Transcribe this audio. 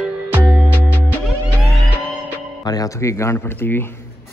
हमारे हाथों की गांड फटती हुई।